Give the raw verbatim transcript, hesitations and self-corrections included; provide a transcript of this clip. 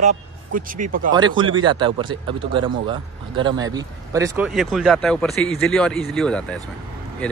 आप कुछ भी पका और ये खुल भी जाता है ऊपर से। अभी तो गर्म होगा, गर्म है अभी, पर इसको ये खुल जाता है ऊपर से इजीली और इजीली हो जाता है इसमें। ये।